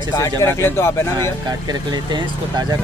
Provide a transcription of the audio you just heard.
काट के रख लेते हो आप, है ना भैया? काट के रख लेते हैं इसको ताज़ा।